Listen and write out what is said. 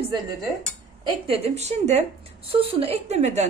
Sebzeleri ekledim. Şimdi sosunu eklemeden